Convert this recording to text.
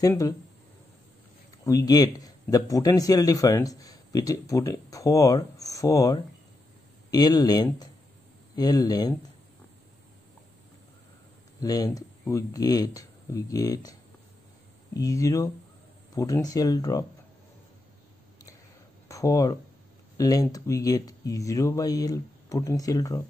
Simple. We get the potential difference for L length we get E0 potential drop. For length we get E0 by L potential drop.